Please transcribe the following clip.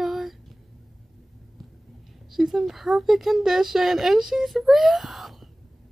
God. She's in perfect condition and she's real.